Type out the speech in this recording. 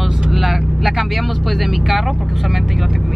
La cambiamos pues de mi carro, porque usualmente yo la tengo en mi